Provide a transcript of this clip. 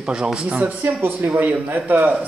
Пожалуйста. Не совсем послевоенная, это